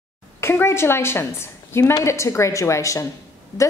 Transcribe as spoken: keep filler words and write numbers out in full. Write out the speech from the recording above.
Congratulations, you made it to graduation. This